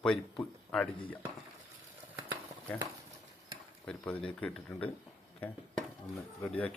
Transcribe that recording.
പരിപ്പ് ആഡ് ചെയ്യാം. ഓക്കെ, പരിപ്പ് അതിലേക്ക് ഇട്ടിട്ടുണ്ട്. ഓക്കെ, ഒന്ന് റെഡിയാക്കി.